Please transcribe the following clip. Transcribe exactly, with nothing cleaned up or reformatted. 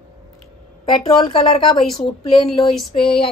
Petrol colour का भाई suit plane लो इस पे या।